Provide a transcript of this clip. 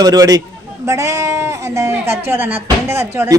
പരിപാടി? ഇവിടെ എന്താ കച്ചവടമാണ്, അത്തറിന്റെ കച്ചവടം.